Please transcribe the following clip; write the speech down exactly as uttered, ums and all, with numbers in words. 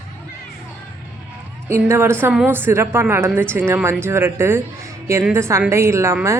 இந்த வருஷமும் சிறப்பாக நடந்துச்சுங்க மஞ்சு விரட்டு, எந்த சண்டையும் இல்லாமல்.